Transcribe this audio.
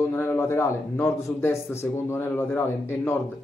Anello laterale, nord-sud-est secondo anello laterale e nord.